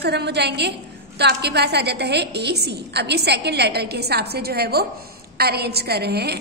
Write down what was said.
खत्म हो जाएंगे तो आपके पास आ जाता है AC। अब ये सेकंड लेटर के हिसाब से जो है वो अरेंज कर रहे हैं।